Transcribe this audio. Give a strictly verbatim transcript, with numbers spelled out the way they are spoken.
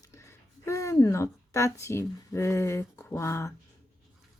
W notacji wykładowej.